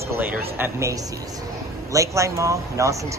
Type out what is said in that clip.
Escalators at Macy's, Lakeline Mall in Austin,